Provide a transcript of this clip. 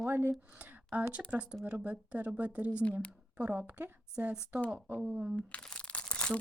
Чи просто ви робите різні поробки. Це 100 штук.